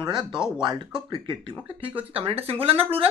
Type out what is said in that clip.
ରହିଲା the World Cup cricket team. Okay, ଠିକ୍ ଅଛି। ତାମାନେ ଏଇଟା ସିଙ୍ଗୁଲାର ନା ପ୍ଲୁରାଲ?